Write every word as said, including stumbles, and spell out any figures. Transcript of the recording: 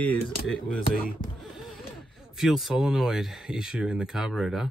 Is it was a fuel solenoid issue in the carburetor.